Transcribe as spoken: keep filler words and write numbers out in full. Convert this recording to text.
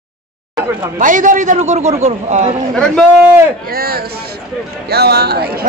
भाई इधर इधर रुको रुको रुको। करण भाई। यस, क्या भाई।